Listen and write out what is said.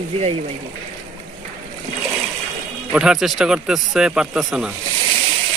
ওঠার চেষ্টা করতেছে, পারতেছে না।